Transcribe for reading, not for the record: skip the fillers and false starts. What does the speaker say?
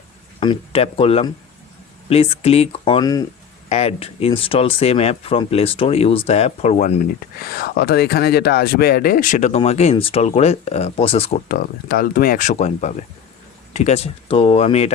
আমি ট্যাপ করলাম। Please click on ad, install same app from Play Store, use the app for 1 minute. অর্থাৎ এখানে যেটা আসবে অ্যাডে, সেটা তোমাকে ইনস্টল করে প্রসেস করতে হবে, তাহলে তুমি 100 কয়েন পাবে, ঠিক আছে? তো আমি এটা।